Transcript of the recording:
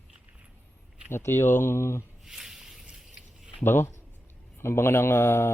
Ito yung bango. Ang bango ng